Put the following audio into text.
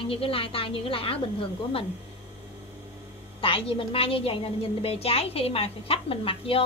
Như cái lai tay, như cái lai áo bình thường của mình. Tại vì mình may như vậy là nhìn bề trái khi mà khách mình mặc vô.